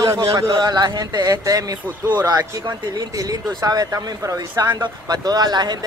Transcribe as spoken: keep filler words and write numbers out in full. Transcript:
Para toda la gente, este es mi futuro. Aquí con Tilín Tilín, tú sabes, estamos improvisando. Para toda la gente.